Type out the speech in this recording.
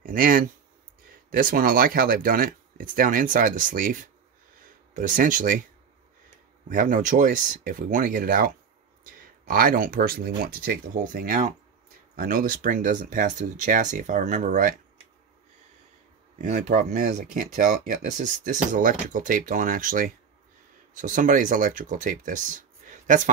And then this one, I like how they've done it. It's down inside the sleeve. But essentially, we have no choice if we want to get it out. I don't personally want to take the whole thing out. I know the spring doesn't pass through the chassis, if I remember right. The only problem is I can't tell. Yeah, this is electrical taped on, actually. So somebody's electrical taped this. That's fine.